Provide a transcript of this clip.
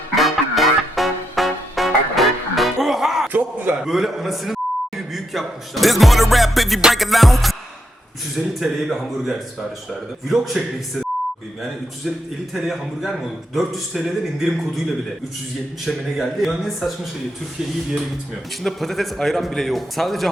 Oha! Çok güzel. Böyle anasının gibi büyük yapmışlar. There's more to rap if you break it down. 350 TL'ye bir hamburger sipariş verdim. Vlog çekmek istedim. Yani 350 TL'ye hamburger mi olur? 400 TL'den indirim koduyla bile 370'e mi ne geldi? Dünyanın en saçma şeyi, Türkiye iyi bir yere gitmiyor. İçinde patates, ayran bile yok. Sadece